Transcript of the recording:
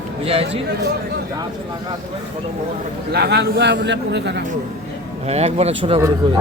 বুঝা গেছি? লাগা লুগা বলে পরে কাটা। হ্যাঁ, একবারে ছোট করে করে।